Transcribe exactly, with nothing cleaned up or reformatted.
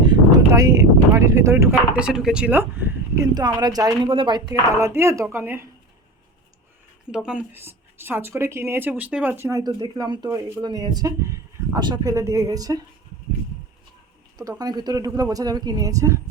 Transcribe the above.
তো তাই বাড়ির ভেতরে ঢোকার উদ্দেশ্যে ঢুকেছিল, কিন্তু আমরা যাইনি বলে বাইরে থেকে তালা দিয়ে দোকানে দোকান সার্চ করে কী নিয়েছে বুঝতেই পারছি না। তো দেখলাম তো এগুলো নিয়েছে, আর সব ফেলে দিয়ে গেছে। তো দোকানের ভিতরে ঢুকলে বোঝা যাবে কী নিয়েছে।